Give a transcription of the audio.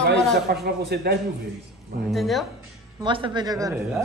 Vai se apaixonar por você 10 mil vezes. Entendeu? Mostra pra ele agora.